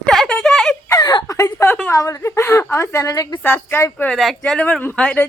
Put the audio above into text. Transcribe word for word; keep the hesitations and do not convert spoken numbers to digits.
মা বলেছে আমার চ্যানেলটা একটু সাবস্ক্রাইব করে দেয়। অ্যাকচুয়ালি আমার মায়ের।